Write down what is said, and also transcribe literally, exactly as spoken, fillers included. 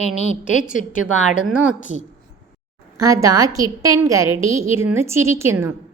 എണീറ്റ് ചുറ്റുപാടും നോക്കി. അതാ കിട്ടൻ കരടി ഇരുന്നു ചിരിക്കുന്നു.